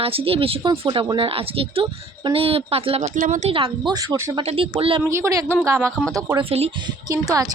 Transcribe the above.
মাছ দিয়ে বেশিক্ষণ ফোটাবো না। আর আজকে একটু মানে পাতলা পাতলা মতোই রাখবো। সর্ষে বাটা দিয়ে করলে আমি কী করি, একদম গা মাখা মতো করে ফেলি, কিন্তু আজকে।